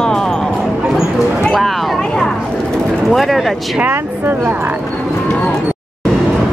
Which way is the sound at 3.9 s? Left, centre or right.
Right.